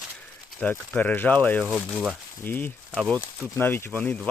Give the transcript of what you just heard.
Так, пережала його була. І або тут навіть вони два.